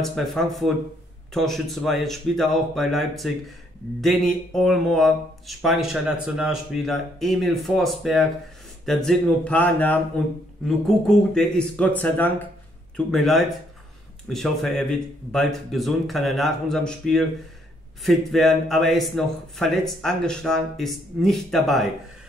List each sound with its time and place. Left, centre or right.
0.0 s a man's voice: centre
11.1 s a man's voice: centre